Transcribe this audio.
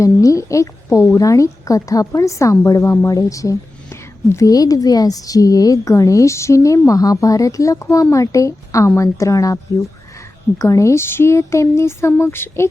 ની એક પૌરાણિક કથા પણ સાંભળવા મળે છે. વેદવ્યાસજીએ ગણેશજીને મહાભારત લખવા માટે આમંત્રણ આપ્યું. ગણેશજીએ તેમની સમક્ષ એક